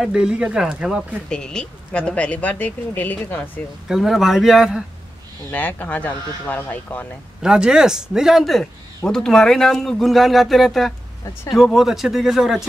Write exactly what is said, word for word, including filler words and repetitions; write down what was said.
Daily का ग्राहक है हम आपके। डेली? मैं तो पहली बार देख रही हूँ, डेली के कहाँ से हो? कल मेरा भाई भी आया था। मैं कहाँ जानती हूँ तुम्हारा भाई कौन है? राजेश नहीं जानते? वो तो तुम्हारा ही नाम गुणगान गाते रहता है। अच्छा। कि वो बहुत अच्छे तरीके से और अच्छे।